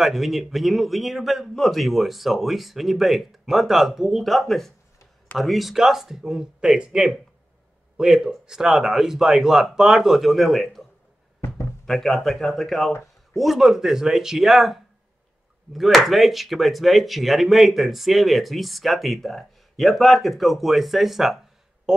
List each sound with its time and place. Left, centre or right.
0.0 s speech: centre
11.8 s speech: centre
21.9 s speech: centre